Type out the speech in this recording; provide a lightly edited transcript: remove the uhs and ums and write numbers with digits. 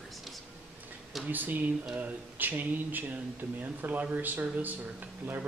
System. Have you seen a change in demand for library service or library